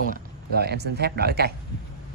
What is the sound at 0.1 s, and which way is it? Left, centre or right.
Speech, right.